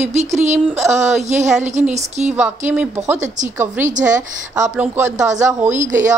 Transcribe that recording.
BB cream ये है, लेकिन इसकी वाकई में बहुत अच्छी कवरेज है, आप लोगों को अंदाज़ा हो ही गया।